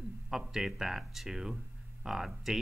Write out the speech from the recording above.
Update that to date.